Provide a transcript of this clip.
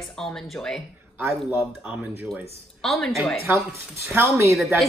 Almond Joy. I loved Almond Joys. Almond Joy. And tell me that that